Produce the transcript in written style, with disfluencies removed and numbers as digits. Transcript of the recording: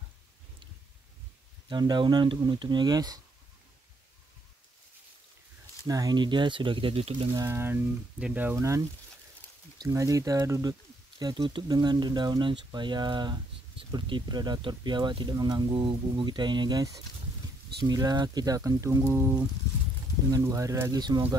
Daun-daunan untuk menutupnya guys. Nah, ini dia sudah kita tutup dengan dedaunan. Sengaja kita tutup dengan dedaunan supaya seperti predator biawak tidak mengganggu bubu kita ini guys. Bismillah, kita akan tunggu dengan 2 hari lagi, semoga.